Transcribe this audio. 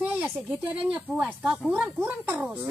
Ya segitu adanya puas. Kalau kurang, kurang terus.